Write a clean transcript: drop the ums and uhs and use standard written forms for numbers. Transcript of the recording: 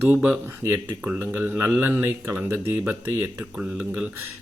தூபம் ஏற்றிக்கொள்ளுங்கள். நல்லெண்ணெய் கலந்த தீபத்தை ஏற்றிக்கொள்ளுங்கள்.